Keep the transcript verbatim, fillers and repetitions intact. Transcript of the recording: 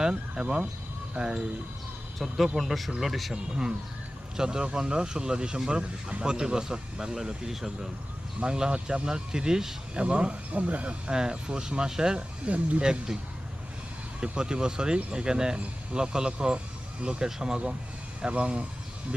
এবং এই চোদ্দ, পনেরো, ষোলো ডিসেম্বর। হুম, চোদ্দো, পনেরো, ষোলো ডিসেম্বর প্রতি বছর। বাংলা হলো তিরিশ অগ্রহণ। বাংলা হচ্ছে আপনার তিরিশ এবং হ্যাঁ, পৌষ মাসের এক দুই। প্রতি বছরই এখানে লক্ষ লক্ষ লোকের সমাগম এবং।